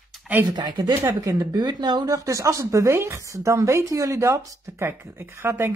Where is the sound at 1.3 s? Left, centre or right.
Right.